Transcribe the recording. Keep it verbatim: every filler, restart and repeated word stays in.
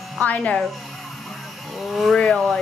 I know. Really.